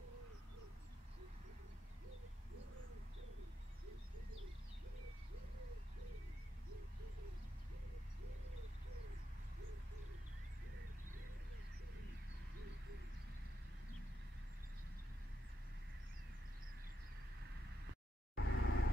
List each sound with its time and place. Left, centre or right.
18.3 s vehicle: left